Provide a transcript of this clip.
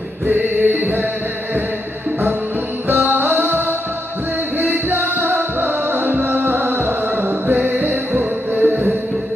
है अंदाज़ हिजाबाना बेखुद।